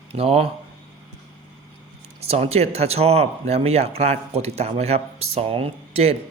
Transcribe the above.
เนาะ27 ถ้าชอบแล้วไม่อยากพลาดกดติดตามไว้ครับ 27